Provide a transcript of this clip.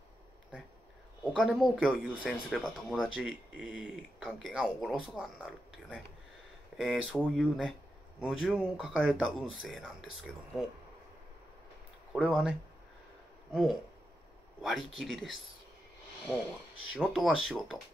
ね、お金儲けを優先すれば友達関係がおろそかになるっていうね、そういうね、矛盾を抱えた運勢なんですけども、これはね、もう割り切りです。もう仕事は仕事。